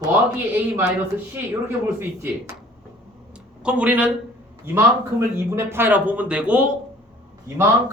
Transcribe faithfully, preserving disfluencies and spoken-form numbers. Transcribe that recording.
더하기 a 마이너스 c 이렇게 볼 수 있지. 그럼 우리는 이만큼을 이분의 파이라 보면 되고 이만큼.